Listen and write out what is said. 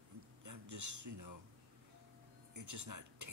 I'm just, you know, it's just not.